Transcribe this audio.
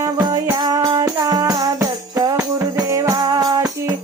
वयाला Datta गुरुदेवाची.